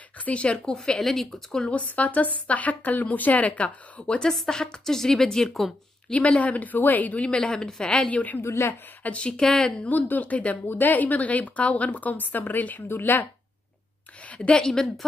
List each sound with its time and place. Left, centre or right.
0.2 s speech: left; by 1.7 s centre
1.7 s a woman's voice: left
4.3 s speech: centre
6.1 s a woman's voice: left
7.2 s speech: centre
8.1 s a woman's voice: left
8.4 s a woman's voice: left
9.0 s speech: left
9.4 s speech: centre
9.8 s a woman's voice: left
12.8 s speech: left
14.4 s a woman's voice: centre
14.7 s speech: centre